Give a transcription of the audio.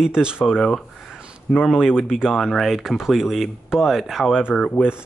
Delete this photo. Normally it would be gone, right, completely. But however, with